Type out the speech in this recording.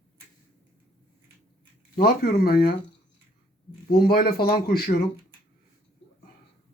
Ne yapıyorum ben ya? Bombayla falan koşuyorum.